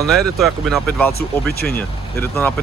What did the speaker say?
Nejede to jakoby na 5 válců obyčejně, jede to na 5.